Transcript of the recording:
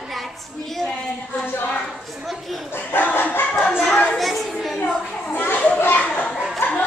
That's you. Okay.